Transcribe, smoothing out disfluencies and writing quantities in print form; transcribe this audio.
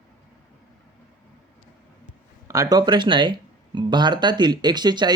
आठवा प्रश्न आहे, भारतातील 140.